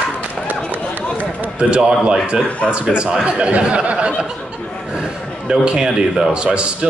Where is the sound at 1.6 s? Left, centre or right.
Centre.